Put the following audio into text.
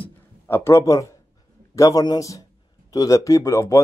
A proper governance to the people of.